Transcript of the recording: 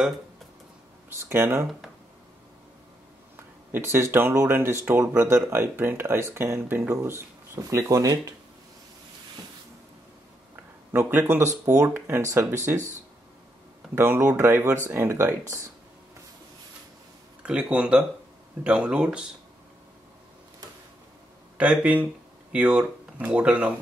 Scanner. It says download and install Brother iPrint iScan Windows. So click on it. Now click on the support and services, download drivers and guides. Click on the downloads. Type in your model number.